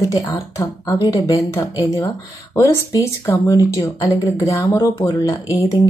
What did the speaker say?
അതിന്റെ അർത്ഥം, അവയുടെ ബന്ധം എന്നിവ ഒരു സ്പീച്ച് കമ്മ്യൂണിറ്റിയോ അല്ലെങ്കിൽ ഗ്രാമറോ പോലുള്ള ഏതെങ്കിലും.